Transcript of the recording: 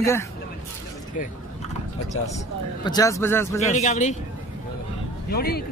50 50 50 50।